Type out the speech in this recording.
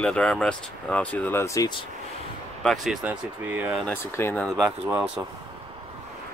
Leather armrest, and obviously the leather seats. Back seats then seem to be nice and clean down the back as well. So.